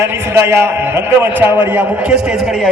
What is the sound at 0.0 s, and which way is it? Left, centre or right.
A man's voice, centre.